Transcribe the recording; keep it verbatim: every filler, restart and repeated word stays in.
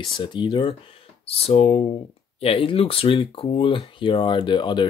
Set either. So yeah, it looks really cool. Here are the other